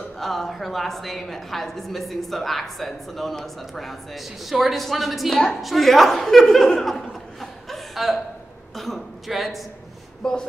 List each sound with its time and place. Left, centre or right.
0.2 s a woman's voice: centre
7.7 s chuckle: centre
8.7 s a sound: centre